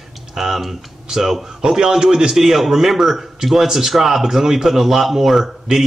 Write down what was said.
So hope y'all enjoyed this video. Remember to go ahead and subscribe because I'm going to be putting a lot more videos.